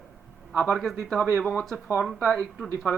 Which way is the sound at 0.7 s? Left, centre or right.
Centre.